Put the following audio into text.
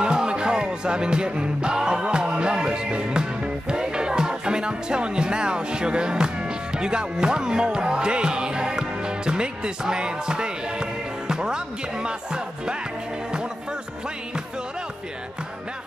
The only calls I've been getting are wrong numbers, baby. I mean, I'm telling you now, sugar, you got one more day to make this man stay, or I'm getting myself back on the first plane to Philadelphia. Now.